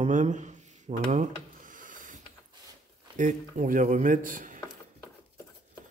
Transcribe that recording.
Même. Voilà. Et on vient remettre.